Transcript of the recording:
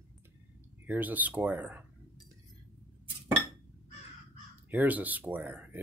Here's a square. Here's a square.